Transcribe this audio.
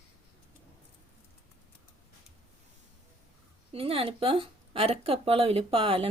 ഇനി ഞാനിപ്പോൾ അരക്കപ്പ് അളവിൽ പാലാണ്.